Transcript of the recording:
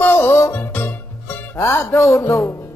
More. I don't know.